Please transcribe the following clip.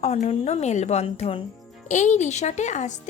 অনন্য মেলবন্ধন। এই রিসর্টে আসতে।